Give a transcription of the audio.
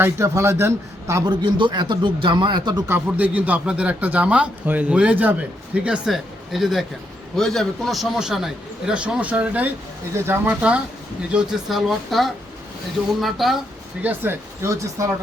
কাইটা ফালাই দেন, তারপর কিন্তু এতটুক জামা, এতটুক কাপড় দিয়ে কিন্তু আপনাদের একটা জামা হয়ে যাবে। ঠিক আছে, এই যে দেখেন হয়ে যাবে, কোনো সমস্যা নাই। এটা সমস্যা এটাই, এই যে জামাটা, এই যে হচ্ছে সালোয়ারটা, এই যে ওড়নাটা, ঠিক আছে, এই হচ্ছে সালোয়ারটা।